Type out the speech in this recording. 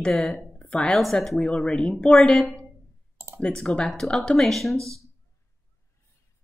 The files that we already imported. Let's go back to automations.